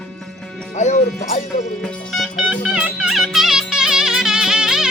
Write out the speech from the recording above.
ஐயா ஒரு பாயில கொடுங்க.